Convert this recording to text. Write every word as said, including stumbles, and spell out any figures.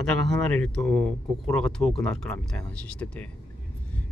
体が離れると心が遠くなるからみたいな話してて。